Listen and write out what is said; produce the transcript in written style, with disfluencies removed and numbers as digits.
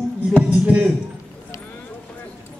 Identitaire.